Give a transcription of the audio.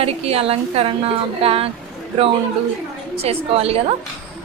వారికి అలంకరణ back ground చేసుకోవాలి కదా.